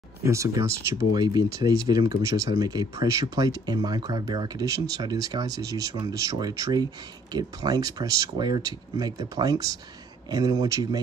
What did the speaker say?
Hey, what's up guys, it's your boy AB. In today's video, I'm going to show you how to make a pressure plate in Minecraft Bedrock Edition. So how to do this, guys, is you just want to destroy a tree, get planks, press square to make the planks, and then once you've made